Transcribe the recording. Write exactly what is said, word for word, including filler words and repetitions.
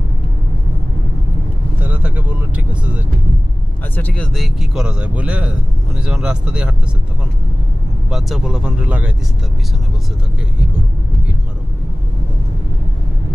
তারা তাকে বললো ঠিক আছে যে আচ্ছা ঠিক আছে দেখি কি করা যায় বলে উনি যখন রাস্তা দিয়ে হাঁটতেছে তখন বাচ্চা পোলাপানরে লাগাই দিছে তার পিছনে, বলছে তাকে ই করো, ইট মারো।